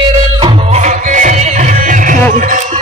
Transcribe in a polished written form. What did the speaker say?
हाँ।